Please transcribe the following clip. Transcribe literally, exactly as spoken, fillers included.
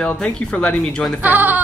Thank you for letting me join the family.